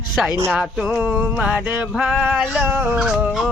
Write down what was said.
সাইনা তোমার ভালো।